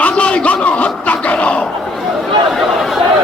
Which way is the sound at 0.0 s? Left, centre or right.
Left.